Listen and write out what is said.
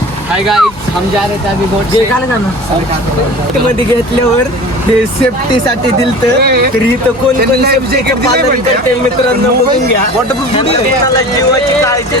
Hi guys, हम जा रहे थे अभी बोट मध्ये घेतल्यावर हे सेफ्टीसाठी दिलत, तर इथं कोण कोण सेफ्टीचं पालन करते मित्रांनो, बघून घ्या. कोणाला जीवाची काळजी.